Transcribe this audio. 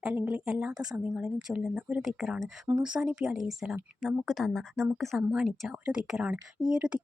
അല്ലെങ്കിൽ അല്ലാത്ത സമയങ്ങളിലും ചൊല്ലുന്ന ഒരു ദിക്റാണ്. മൂസാ നബി അലൈഹിസ്സലാം നമുക്ക് തന്ന, നമുക്ക് സമ്മാനിച്ച ഒരു ദിക്റാണ്. ഈ ഒരു.